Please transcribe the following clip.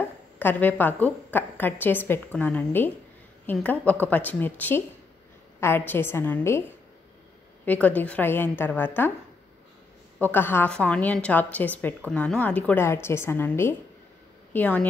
కరివేపాకు కట్ చేసి పెట్టుకున్నానండి. ఇంకా ఒక పచ్చిమిర్చి యాడ్ చేశానండి. ఇవి కొద్దిగా ఫ్రై అయిన తర్వాత ఒక half onion chop చేసి పెట్టుకున్నాను, అది కూడా యాడ్ చేశానండి. ఈ ఆనియన్.